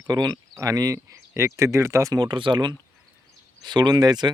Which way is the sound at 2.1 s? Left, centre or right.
Right.